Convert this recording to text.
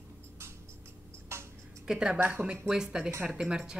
Qué trabajo me cuesta dejarte marchar.